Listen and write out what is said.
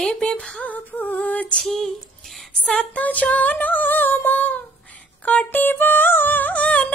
ଏବେ ଭାବୁଛି ସାତ ଜନମ କଟିବ।